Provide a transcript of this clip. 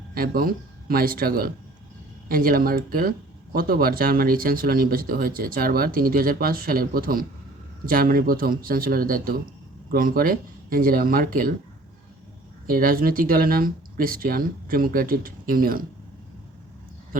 এবং মাই struggle. Angela Merkel কতবার জার্মানির চ্যান্সেলর নির্বাচিত হয়েছে? চারবার। তিনি 2005 সালের জার্মানির প্রথম চ্যান্সেলরের দায়িত্ব গ্রহণ করে। অ্যাঞ্জেলা মার্কেল এর রাজনৈতিক দলের নাম Christian Democratic union.